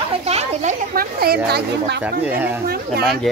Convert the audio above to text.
Cái thì lấy nước mắm thêm, tại vì bọc sẵn vậy ha. Mang về.